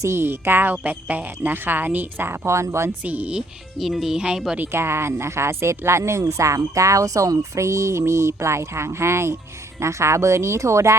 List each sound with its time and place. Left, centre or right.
0.0 s speech: right
3.0 s speech: right
3.8 s speech: centre
4.7 s speech: right